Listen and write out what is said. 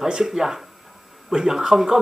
Phải xuất gia. Bây giờ không có.